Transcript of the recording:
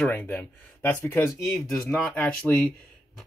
Them. That's because Eve does not actually